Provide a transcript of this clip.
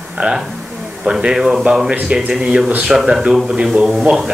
हला, भन्ते व बाउम्हय्‌सिके चाहिँ नि यक्व श्रद्धा दुगुपति बौ मखु का।